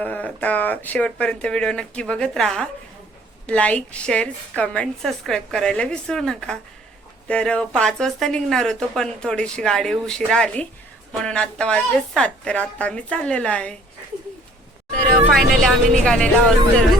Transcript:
आता शेवटपर्यंत व्हिडिओ नक्की बघत राहा. Like, share, comment, subscribe करायला विसरू नका. तर 5 वाजता निघणार होतो, पण थोडीशी गाडी उशिरा आली, म्हणून आत्ता वाजले 7. तर आत्ता आम्ही चाललेलो आहे. तर फायनली आम्ही निघालेलो आहोत सर्व.